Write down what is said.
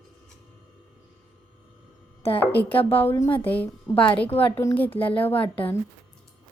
त्या एका बाउलमध्ये बारीक वाटून घेतलेलं वाटण.